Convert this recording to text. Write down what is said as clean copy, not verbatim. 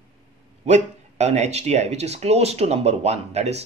with an HDI which is close to number 1, that is